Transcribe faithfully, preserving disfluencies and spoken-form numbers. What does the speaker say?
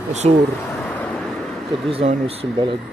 قصور ك design وسط البلد.